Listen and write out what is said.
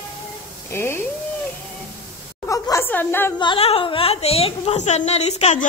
को फसन्नर मरा होगा तो एक फसन्नर इसका।